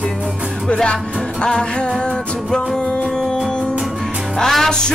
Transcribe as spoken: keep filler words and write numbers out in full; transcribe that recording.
But I, I had to roam. I should.